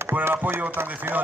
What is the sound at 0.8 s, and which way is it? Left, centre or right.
Speech, right.